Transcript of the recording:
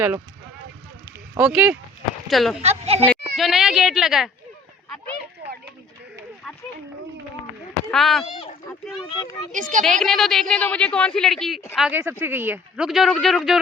चलो ओके, चलो जो नया गेट लगा है। हाँ, देखने दो, देखने दो मुझे कौन सी लड़की आगे सबसे गई है। रुक जाओ, रुक जाओ, रुक जाओ।